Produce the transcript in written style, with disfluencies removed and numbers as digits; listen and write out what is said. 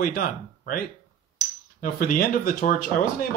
Done, right? Now for the end of the torch, I wasn't able